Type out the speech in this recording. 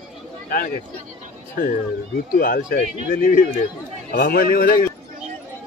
કારણ કે ઋતુ હાલ છે, સીઝન એવી હવામાન એવું છે.